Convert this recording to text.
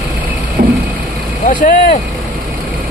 Jose!